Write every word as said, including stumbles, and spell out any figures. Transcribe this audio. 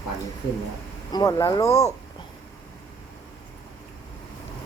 ควันขึ้นแล้ว หมดแล้วลูก